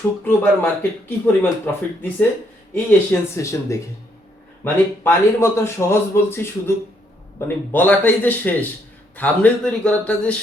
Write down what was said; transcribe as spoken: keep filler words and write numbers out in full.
শুক্রবার মার্কেট কি পরিমাণ প্রফিট দিছে এই এশিয়ান সেশন দেখে। মানে পানির মতো সহজ বলছি, শুধু মানে বলাটাই যে শেষ, থাম্বনেল তৈরি করাটা যে।